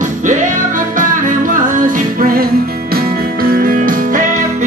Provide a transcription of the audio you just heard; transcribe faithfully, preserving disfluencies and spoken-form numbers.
Everybody was your friend.